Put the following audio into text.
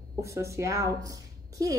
O social, que